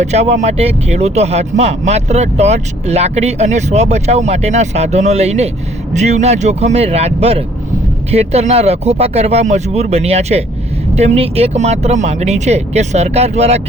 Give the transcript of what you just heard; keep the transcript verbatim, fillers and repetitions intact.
બચાવવા માટે ખેડૂતો હાથમાં માત્ર ટોર્ચ, લાકડી અને સ્વબચાવ માટેના સાધનો લઈને જીવના જોખમે રાતભર ખેતરના રખોપા કરવા મજબૂર બન્યા છે. તેમની એકમાત્ર માંગણી છે કે સરકાર દ્વારા.